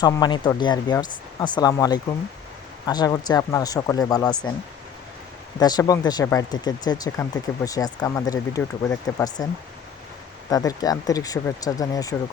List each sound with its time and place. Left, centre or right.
0.0 s speech: centre
5.5 s speech: centre
10.5 s speech: centre